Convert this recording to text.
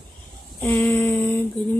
Benim.